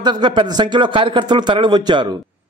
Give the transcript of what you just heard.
మద్దతుగా పెద్ద సంఖ్యలో కార్యకర్తలు తరలివచ్చారు.